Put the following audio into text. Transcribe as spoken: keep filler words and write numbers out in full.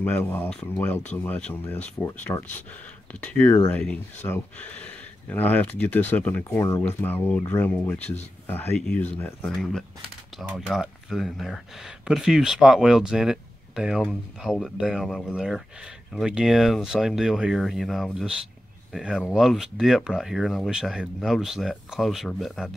Metal off and weld so much on this before it starts deteriorating. So, and I have to get this up in the corner with my little Dremel, which is, I hate using that thing, but it's all I got put in there. Put a few spot welds in it down, hold it down over there. And again, the same deal here, you know, just it had a low dip right here, and I wish I had noticed that closer, but I